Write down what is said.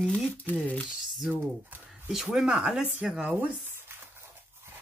Niedlich. So, ich hole mal alles hier raus.